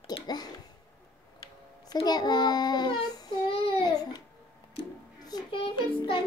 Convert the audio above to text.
Get there. So get there.